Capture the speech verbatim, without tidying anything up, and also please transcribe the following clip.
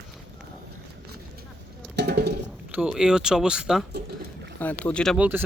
তো এই হচ্ছে অবস্থা। তো যেটা বলতেছিলাম।